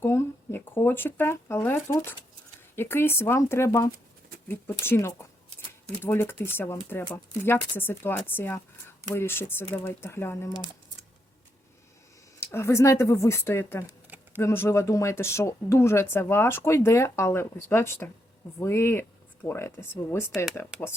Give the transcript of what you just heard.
Як хочете, але тут якийсь вам треба відпочинок. Відволіктися вам треба. Як ця ситуація вирішиться? Давайте глянемо. Ви знаєте, ви вистоїте. Ви, можливо, думаєте, що дуже це важко йде, але ось бачите, ви впораєтесь, ви вистоїте, у вас.